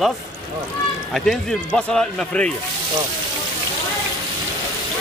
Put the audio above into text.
خلاص؟ هتنزل بالبصله المفريه.